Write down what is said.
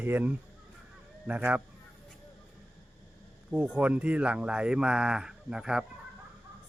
เห็น นะครับ ผู้คนที่หลั่งไหลมานะครับ